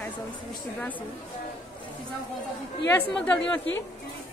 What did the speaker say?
Olha esse vestido azul. E esse modelinho aqui?